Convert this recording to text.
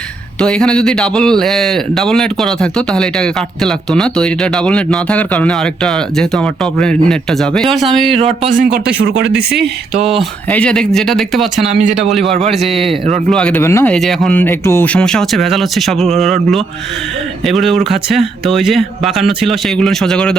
তো এখানে যদি double double net করা থাকতো তাহলে এটাকে কাটতে লাগতো না। তো এটা ডাবল নেট না থাকার কারণে আরেকটা যেহেতু আমার টপ নেটটা যাবে। আমি রড পাসিং করতে শুরু করে দিছি। তো এই যে যেটা দেখতে পাচ্ছেন, আমি যেটা বলি বারবার যে রডগুলো আগে দেবেন না। এই যে এখন একটু সমস্যা হচ্ছে, ভেজাল হচ্ছে, সব রডগুলো এবারে এবারে খাচ্ছে। তো ওই যে বাঁকানো ছিল সেইগুলো সোজা করে।